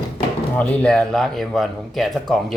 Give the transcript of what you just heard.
Hollyland Lark M1 ผมแกะสักกล่องเดียว